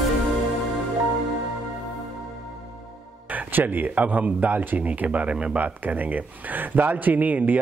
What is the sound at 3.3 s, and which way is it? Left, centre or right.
Speech, right.